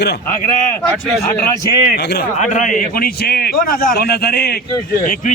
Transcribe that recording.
11, 1800, 18, 1900, 2001, 21.